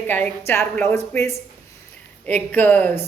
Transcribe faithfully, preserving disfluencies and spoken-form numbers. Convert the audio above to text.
काय एक चार ब्लाऊज पीस, एक.